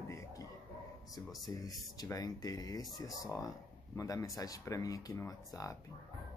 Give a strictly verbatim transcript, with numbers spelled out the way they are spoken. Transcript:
Aqui. Se vocês tiverem interesse, é só mandar mensagem para mim aqui no WhatsApp.